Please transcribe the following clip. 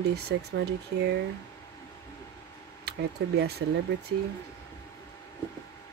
Sex magic here. It could be a celebrity.